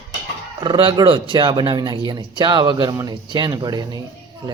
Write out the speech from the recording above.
રગડો ચા બનાવી નાખી અને ચા વગર મને ચેન પડે નહીં. એટલે.